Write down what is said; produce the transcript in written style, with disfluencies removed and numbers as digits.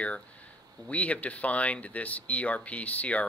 We have defined this ERP CRM.